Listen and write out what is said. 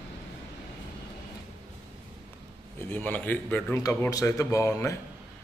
ఇది మనకి bedroom cupboards అయితే బాగున్నాయి.